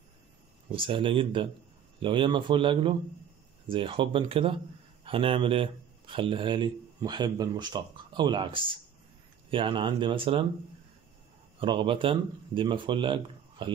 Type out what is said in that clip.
وسهلة جدا. لو هي مفعول لأجله زي حبا كده، هنعمل إيه؟ خليها لي محبا مشتق، أو العكس. يعني عندي مثلا رغبة دي مفعول لأجله.